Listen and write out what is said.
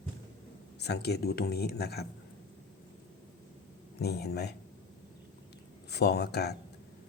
สังเกตดูตรงนี้นะครับ นี่เห็นไหม ฟองอากาศ